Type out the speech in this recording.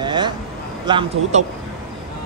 Để làm thủ tục.